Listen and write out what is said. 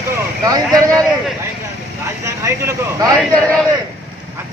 న్యాయం జరగాలి. రాజధాని రైతులకు న్యాయం జరగాలి.